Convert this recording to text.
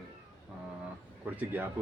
കുറച്ച് ഗ്യാപ്പ്.